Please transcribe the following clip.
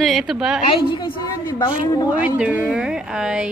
Ito ba? IG kasi yun, di ba? She order ay.